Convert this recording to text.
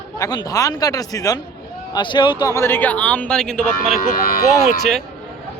এখন ধান কাটার সিজন, আর সেহেতু আমাদের এদিকে আমদানি কিন্তু বর্তমানে খুব কম হচ্ছে।